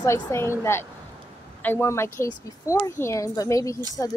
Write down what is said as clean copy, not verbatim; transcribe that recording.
Like saying that I won my case beforehand, but maybe he said.